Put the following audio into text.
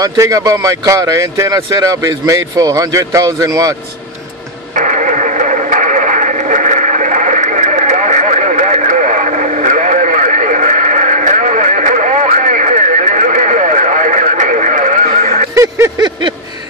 One thing about my car, the antenna setup is made for 100,000 watts.